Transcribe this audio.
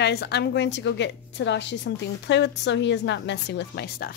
Guys, I'm going to go get Tadashi something to play with so he is not messing with my stuff.